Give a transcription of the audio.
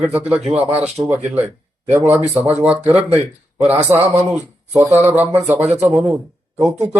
जातीला घेऊन महाराष्ट्र उभा केलेला आहे. त्यामुळे आम्ही समाजवाद करत नाही. पण असा हा माणूस स्वतःला ब्राह्मण समाजाचा म्हणून कौतुक.